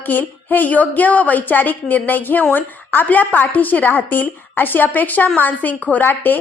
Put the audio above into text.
वकील हे योग्य व वैचारिक निर्णय घेऊन आपल्या पाठीशी राहतील अशी अपेक्षा मानसिंग खोराटे.